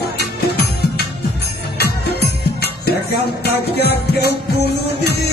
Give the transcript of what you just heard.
সেখান থেকে কেউ কোনোদিন।